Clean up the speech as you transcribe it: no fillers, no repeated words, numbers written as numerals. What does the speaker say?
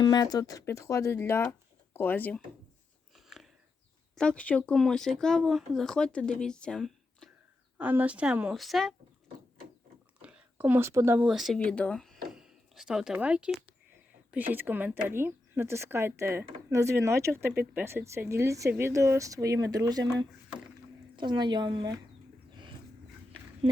Метод підходить для козів. Так що, кому цікаво, заходьте, дивіться. А на цьому все. Кому сподобалося відео, ставте лайки, пишіть коментарі, натискайте на дзвіночок та підписуйтесь. Діліться відео зі своїми друзями та знайомими.